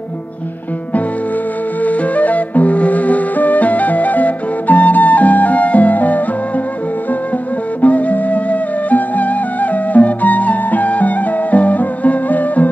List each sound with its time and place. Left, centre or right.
1.8 s flute: left
7.8 s music: left